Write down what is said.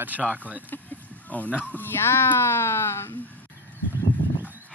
Chocolate. Oh no. Yum.